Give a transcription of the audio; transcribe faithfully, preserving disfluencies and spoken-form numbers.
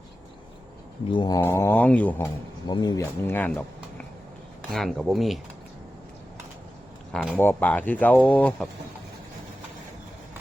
อยู่ห้องอยู่ห้องบ่มีเวียกมีงานดอก งานกับบ่มี ห่างบ่อป่าคือเก่าครับ